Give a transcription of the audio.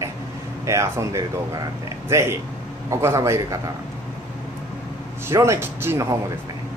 遊んでる動画なんで、ぜひお子様いる方は白根キッチンの方もですね。